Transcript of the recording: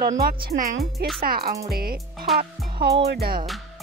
ទ្រនាប់ឆ្នាំងភាសាអង់គ្លេស pot holder។